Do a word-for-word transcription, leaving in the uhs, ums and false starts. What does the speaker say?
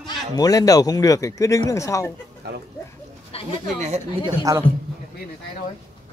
Muốn lên đầu không được thì cứ đứng đằng sau. Alo. Mic này hết mic rồi. Alo.